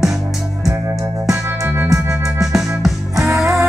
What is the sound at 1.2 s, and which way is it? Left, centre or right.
Music, right.